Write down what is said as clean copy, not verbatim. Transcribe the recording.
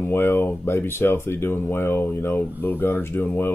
Well, baby's healthy, doing well. You know, little Gunner's doing well.